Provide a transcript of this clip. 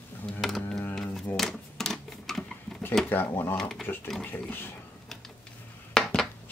And we'll take that one off just in case.